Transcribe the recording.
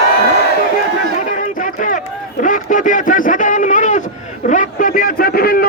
রক্ত দিয়েছে সাধারণ ছাত্র, রক্ত দিয়েছে সাধারণ মানুষ, রক্ত দিয়েছে বিভিন্ন।